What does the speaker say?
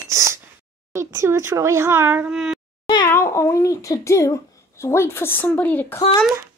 Me too, it's really hard. Now, all we need to do is wait for somebody to come.